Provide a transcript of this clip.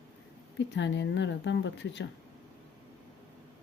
Bir tane aradan batacağım.